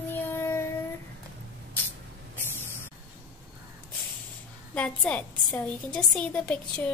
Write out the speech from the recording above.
That's it. So you can just see the picture.